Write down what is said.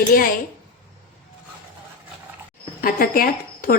आहे. आता त्यात थोडा.